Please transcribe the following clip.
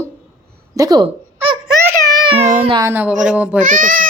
দেখো। ও না না বাবা রে বাবা, ভয় পেতেছে।